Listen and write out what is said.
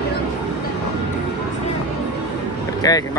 Kek.